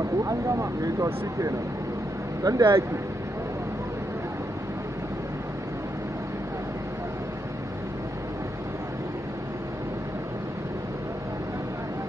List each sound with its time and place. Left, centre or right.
0.2 s speech: right